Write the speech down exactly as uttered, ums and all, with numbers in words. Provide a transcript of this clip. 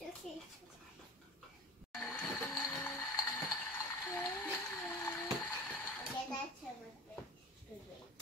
Okay, it's okay. Okay, that's a good.